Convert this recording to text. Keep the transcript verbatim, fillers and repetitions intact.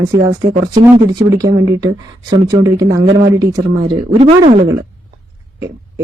മാനസികാവസ്ഥയെ കുറച്ചെങ്കിലും തിരിച്ചു പിടിക്കാൻ വേണ്ടിയിട്ട് ശ്രമിച്ചുകൊണ്ടിരിക്കുന്ന അംഗനവാടി ടീച്ചർമാർ, ഒരുപാട് ആളുകൾ.